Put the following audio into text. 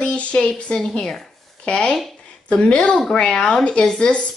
These shapes in here, okay? The middle ground is this.